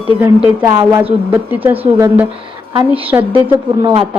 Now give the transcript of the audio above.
घंटेचा आवाज, उदबत्तीचा सुगंध आणि श्रद्धेचं पूर्ण वातावरण.